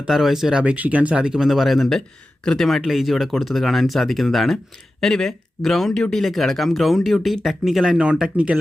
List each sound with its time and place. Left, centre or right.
0.1 s speech: centre
0.6 s speech: right
1.2 s speech: centre
1.5 s speech: centre
2.9 s speech: centre
4.5 s speech: centre
7.9 s speech: right